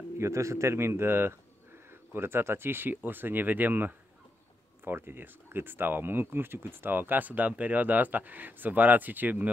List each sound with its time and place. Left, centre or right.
0.2 s a man's voice: right